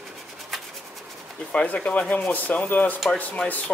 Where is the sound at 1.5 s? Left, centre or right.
Left.